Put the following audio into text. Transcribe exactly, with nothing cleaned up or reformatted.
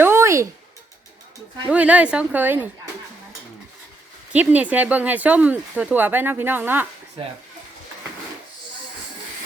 ลุย ลุยเลยสองเคยนี่ คลิปนี่สิให้เบิ่งให้ชมทั่วๆไปเนาะพี่น้องเนาะ แซ่บ